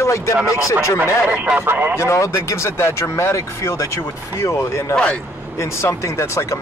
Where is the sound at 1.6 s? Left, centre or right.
Right.